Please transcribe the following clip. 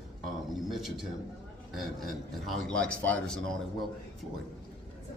When you mentioned him and how he likes fighters and all that, well, Floyd.